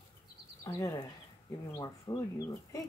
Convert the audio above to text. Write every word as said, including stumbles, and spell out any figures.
I gotta give you more food, you little pig.